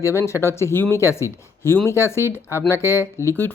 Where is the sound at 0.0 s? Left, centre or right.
Left.